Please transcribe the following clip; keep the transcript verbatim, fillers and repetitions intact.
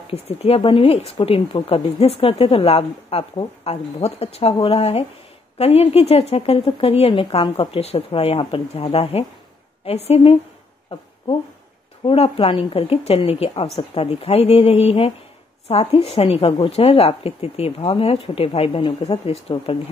की स्थितियां बनी हुई। एक्सपोर्ट इंपोर्ट का बिजनेस करते हैं तो लाभ आपको आज बहुत अच्छा हो रहा है। करियर की चर्चा करें तो करियर में काम का प्रेशर थोड़ा यहाँ पर ज़्यादा है। ऐसे में आपको थोड़ा प्लानिंग करके चलने की आवश्यकता दिखाई दे रही है। साथ ही शनि का गोचर आपके तृतीय भाव में है, छोटे भाई बहनों के साथ रिश्तों पर ध्यान।